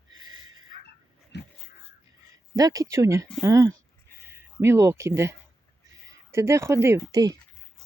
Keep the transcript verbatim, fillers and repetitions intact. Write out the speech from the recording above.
Да, кицюня? А, мілок іде. Ти де ходив, ти?